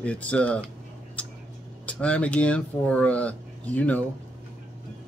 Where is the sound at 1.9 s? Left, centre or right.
Centre.